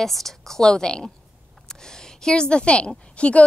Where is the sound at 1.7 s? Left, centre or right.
Centre.